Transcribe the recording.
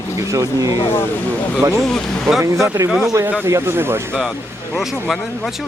Сьогодні, ну, бачу, організаторів минулої акції я тут не бачу. Да. Прошу, мене не бачили?